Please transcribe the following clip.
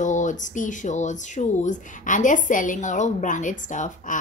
Shirts, t-shirts, shoes, and they're selling a lot of branded stuff.